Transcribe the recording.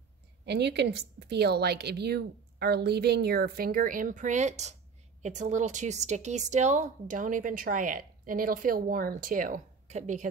And you can feel like if you are leaving your finger imprint, it's a little too sticky still, don't even try it. And it'll feel warm too, because